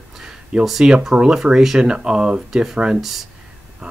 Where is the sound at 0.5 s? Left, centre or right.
Centre.